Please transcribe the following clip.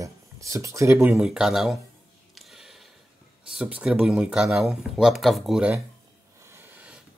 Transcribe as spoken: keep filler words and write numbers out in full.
Subskrybuj mój kanał. Subskrybuj mój kanał. Łapka w górę.